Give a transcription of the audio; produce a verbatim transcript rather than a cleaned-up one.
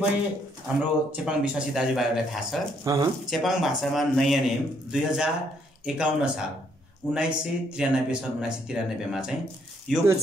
हाम्रो चेपाङ विश्वासी दाजुभाइहरूलाई थाहा छ, चेपाङ भाषामा नयाँ नियम दुई हजार एकाउन्न साल उन्नाइस सय त्रियानब्बे सन् उन्नाइस सय तिरानब्बेमा चाहिँ यो।